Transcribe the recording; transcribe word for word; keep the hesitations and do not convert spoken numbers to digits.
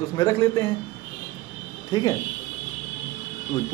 उसमें रख लेते हैं, ठीक है।